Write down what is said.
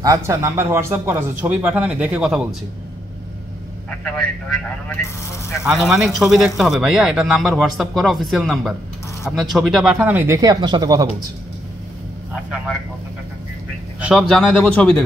আচ্ছা, number WhatsApp করা আছে, ছবি পাঠান, আমি দেখে কথা বলছি। আচ্ছা ভাই, ধরেন আনুমানিক। আনুমানিক ছবি দেখতে হবে ভাইয়া, এটা নাম্বার হোয়াটসঅ্যাপ করা অফিসিয়াল নাম্বার। আপনার ছবিটা পাঠান, আমি দেখে আপনার সাথে কথা বলছি। আচ্ছা, আমার কত টাকা কি? সব জানাই দেবো ছবি দেখে।